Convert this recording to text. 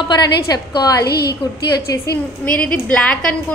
అనే చెప్పుకోవాలి. ఈ కుర్తీ వచ్చేసి మీరు ఇది బ్లాక్ అనుకుంటే.